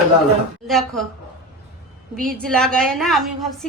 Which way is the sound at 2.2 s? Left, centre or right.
Centre.